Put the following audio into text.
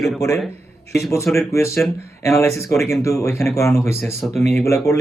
উপরে 20 বছরের question analysis করে কিন্তু ওইখানে করানো হয়েছে। সো তুমি এগুলা করলে।